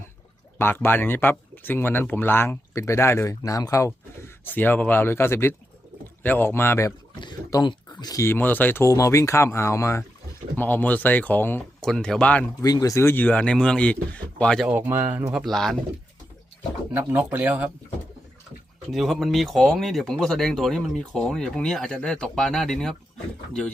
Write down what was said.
ปากบานอย่างนี้ปั๊บซึ่งวันนั้นผมล้างเป็นไปได้เลย น้ำเข้าเสียเปล่าๆเลย 90 ลิตร แล้วออกมาแบบต้องขี่มอเตอร์ไซค์โทรมาวิ่งข้ามอ่าวมา มาเอามอเตอร์ไซค์ของคนแถวบ้านวิ่งไปซื้อเหยื่อในเมืองอีก กว่าจะออกมานู่นครับหลาน นับนกไปแล้วครับ เดี๋ยวครับมันมีของนี่เดี๋ยวผมก็แสดงตัวนี้มันมีของนี่เดี๋ยวพรุ่งนี้อาจจะได้ตกปลาหน้าดินครับเดี๋ยว